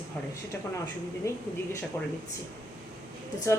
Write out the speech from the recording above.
ঘরে, সেটা কোনো অসুবিধে নেই, জিজ্ঞাসা করে নিচ্ছি। তো চলো।